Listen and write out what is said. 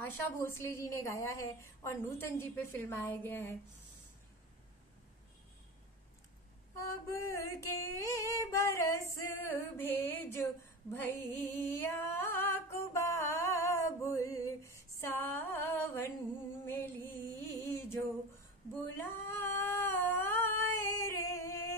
आशा भोसले जी ने गाया है और नूतन जी पे फिल्माया गया है। अब के बरस भेजो भैया को बाबुल, सावन में लीजो बुलाए रे।